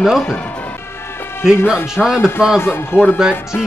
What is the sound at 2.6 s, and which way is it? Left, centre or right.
Speech, left.